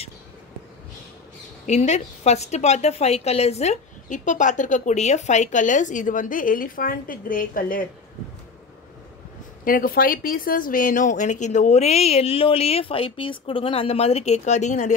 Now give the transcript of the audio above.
இந்த ஃபஸ்ட்டு பார்த்த 5 கலர்ஸு, இப்போ பார்த்துருக்கக்கூடிய 5 கலர்ஸ். இது வந்து elephant grey colour. எனக்கு 5 பீசஸ் வேணும், எனக்கு இந்த ஒரே எல்லோலேயே 5 பீஸ் கொடுங்கன்னு அந்த மாதிரி கேட்காதீங்க. நிறைய.